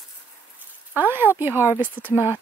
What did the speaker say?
I'll help you harvest the tomato.